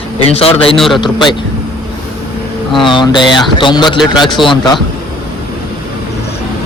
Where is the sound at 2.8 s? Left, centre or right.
Centre.